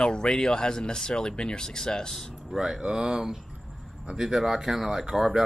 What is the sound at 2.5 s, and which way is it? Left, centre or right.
Speech, centre.